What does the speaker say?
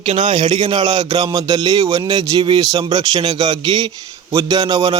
ತಾಲೂಕಿನ ಹೆಡಗಿನಾಳ ಗ್ರಾಮದಲ್ಲಿ ವನ್ಯಜೀವಿ ಸಂರಕ್ಷಣೆಗಾಗಿ ಉದ್ಯಾನವನ.